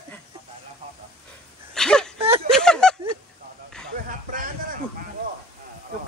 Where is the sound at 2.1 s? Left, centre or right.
Centre.